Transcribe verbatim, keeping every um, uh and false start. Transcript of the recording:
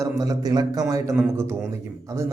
നല്ല തിളക്കമായിട്ട് നമുക്ക് തോന്നിക്കും. അത്.